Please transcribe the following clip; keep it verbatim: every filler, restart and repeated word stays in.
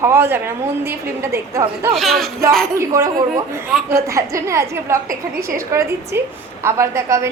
খাওয়াও যাবে না, মন দিয়ে ফিল্মটা দেখতে হবে। তো তো ব্লগ কী করে করবো? তো তার জন্য আজকে ব্লগটা এখানেই শেষ করে দিচ্ছি। আবার দেখা হবে।